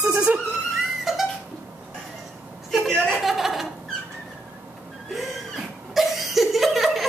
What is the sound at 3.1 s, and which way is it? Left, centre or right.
Chuckle, centre.